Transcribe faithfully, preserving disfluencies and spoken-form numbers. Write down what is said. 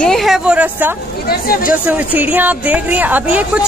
ये है वो रास्ता जो सीढ़ियाँ आप देख रही हैं। अभी ये कुछ।